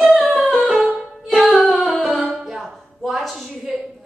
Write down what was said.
Yeah, yeah. Watch as you hit.